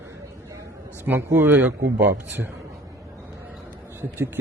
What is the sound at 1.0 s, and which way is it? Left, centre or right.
Speech, right.